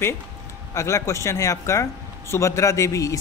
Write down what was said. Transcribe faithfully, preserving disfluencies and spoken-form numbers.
पे अगला क्वेश्चन है आपका, सुभद्रा देवी।